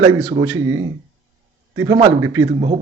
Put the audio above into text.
လိုက်ပြီဆိုလို့ရှိရင် ဒီဘက်မှာလူတွေ ပြည်သူမဟုတ်။